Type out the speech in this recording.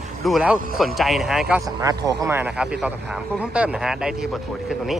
ดูแล้วสนใจนะฮะก็สามารถโทรเข้ามานะครับติดต่อสอบถามข้อมูลเพิ่มเติมนะฮะได้ที่เบอร์โทรที่ขึ้นตรงนี้